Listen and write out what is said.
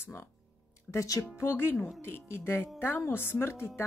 Da će poginuti i da je tamo smrti.